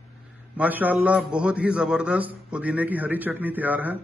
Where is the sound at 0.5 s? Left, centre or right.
Centre.